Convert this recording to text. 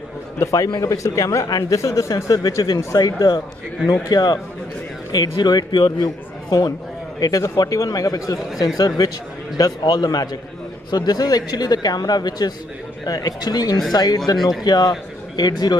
The 5 megapixel camera, and this is the sensor which is inside the Nokia 808 PureView phone. It is a 41 megapixel sensor which does all the magic. So this is actually the camera which is actually inside the Nokia 808.